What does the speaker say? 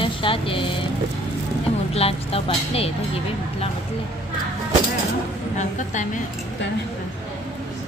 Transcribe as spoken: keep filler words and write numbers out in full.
Sao chị em muốn làm tao bật lệ thôi gì với một làm bật lệ à có tay mẹ.